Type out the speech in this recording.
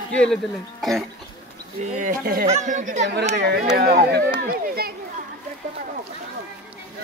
কি হলো তাহলে? ক্যামেরা দেখা।